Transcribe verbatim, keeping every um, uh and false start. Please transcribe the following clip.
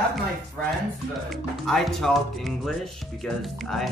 I have my friends, but I talk English because I.